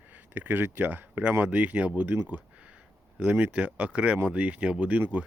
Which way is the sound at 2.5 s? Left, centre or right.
Centre.